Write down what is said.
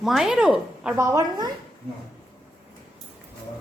মায়েরও? আর বাবার নয়? না।